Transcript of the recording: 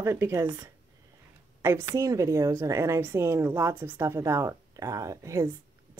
It because I've seen videos and I've seen lots of stuff about his